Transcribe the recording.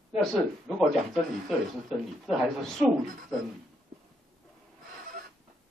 这是如果讲真理，这也是真理，这还是数理真理。